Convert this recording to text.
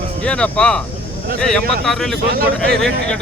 ಏನಪ್ಪ, 86ರಲ್ಲಿ ಗೋಂದ್ ರೇಟ್.